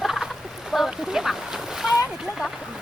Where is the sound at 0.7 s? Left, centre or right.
Centre.